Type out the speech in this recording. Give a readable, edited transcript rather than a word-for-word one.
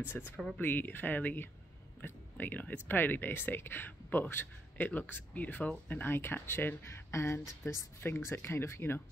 It's probably fairly, you know, it's fairly basic, but it looks beautiful and eye-catching, and there's things that kind of, you know,